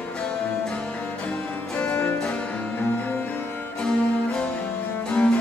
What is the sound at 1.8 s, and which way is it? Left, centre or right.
Music, left.